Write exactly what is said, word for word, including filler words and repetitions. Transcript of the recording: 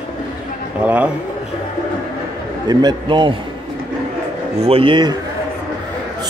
Voilà. Et maintenant, vous voyez.